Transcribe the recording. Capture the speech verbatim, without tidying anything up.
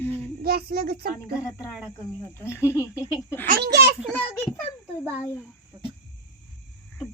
Gas लगेच संपतो. आणि घरात राडा कमी होतोय. आणि गॅस लगेच संपतोय बाया.